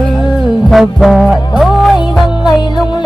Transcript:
Hava loi nang ngai lung.